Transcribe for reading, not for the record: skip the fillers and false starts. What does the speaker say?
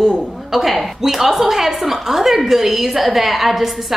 Ooh, okay. We also have some other goodies that I just decided